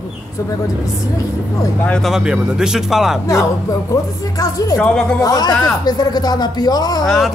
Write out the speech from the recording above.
Sobre o negócio de piscina, o que que foi? Ah, eu tava bêbada. Deixa eu te falar. Não, eu conto esse caso direito. Calma que eu vou contar. Vocês pensaram que eu tava na pior? Ah,